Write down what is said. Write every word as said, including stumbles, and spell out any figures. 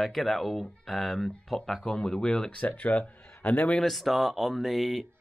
Uh, get that all um, popped back on with the wheel, et cetera. And then we're gonna start on the